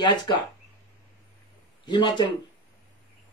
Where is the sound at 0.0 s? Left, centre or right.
Centre.